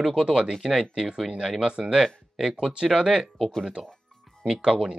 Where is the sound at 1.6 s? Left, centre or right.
Right.